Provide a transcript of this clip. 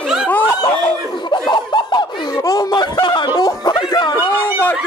Oh my god! Oh my god! Oh my